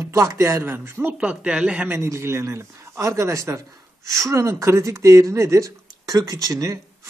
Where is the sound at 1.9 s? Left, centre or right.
Right.